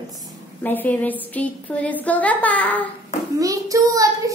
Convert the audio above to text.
My favorite street food is Golgappa. Me too.